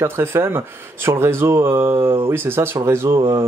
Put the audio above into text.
4 FM sur le réseau, oui c'est ça, sur le réseau.